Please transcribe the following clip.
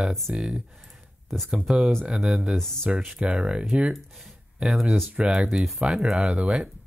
Let's see, this compose and then this search guy right here. And let me just drag the Finder out of the way.